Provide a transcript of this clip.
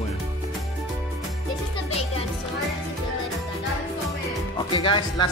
This is the big dinosaur. This is the little dinosaur. Okay guys, last.